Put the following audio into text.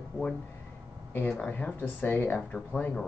One, and I have to say, after playing